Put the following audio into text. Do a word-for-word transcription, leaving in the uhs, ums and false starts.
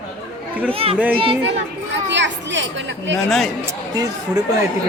तिकडे पुढे आहे की ती असली आहे पण. नाही नाही, ती पुढे पण आहे तिकडे.